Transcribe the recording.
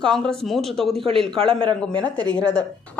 காங்கிரஸ் 3 தொகுதிகளில் களமிறங்கும் என தெரிகிறது.